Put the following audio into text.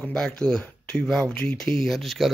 Welcome back to 2 Valve GT. I just got